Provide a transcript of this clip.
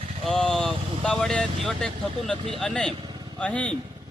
ઉતાવળે જીઓટેગ થતું નથી અને અહીં.